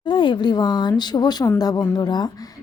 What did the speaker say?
Hello everyone, শুভ সন্ধ্যা বন্ধুরা।